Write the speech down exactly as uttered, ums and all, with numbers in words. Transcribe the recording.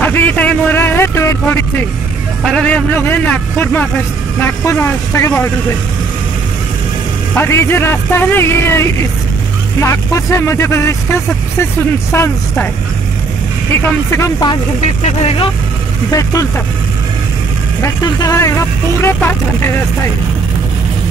अभी टाइम हो रहा है twelve forty three और अभी हम लोग हैं नागपुर महाराष्ट्र नागपुर महाराष्ट्र के बॉर्डर पे। और ये जो रास्ता है ना, ये इस नागपुर से मध्य प्रदेश का सबसे सुनसान रास्ता है। ये कम से कम पाँच घंटे तक रहेगा बैतूल तक, बैतूल तक रहेगा पूरे पाँच घंटे का रास्ता है।